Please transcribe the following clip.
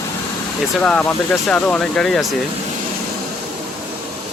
এছাড়া আমাদের কাছে আরও অনেক গাড়ি আছে।